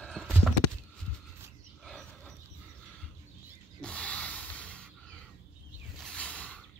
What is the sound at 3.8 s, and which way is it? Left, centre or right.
Rub, centre.